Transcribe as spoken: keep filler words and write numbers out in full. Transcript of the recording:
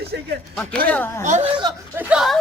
Şeker. Bak geliyor. Allah.